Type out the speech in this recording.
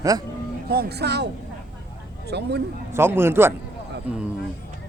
ฮะ ห้องเศร้า20,000 20,000ถ้วน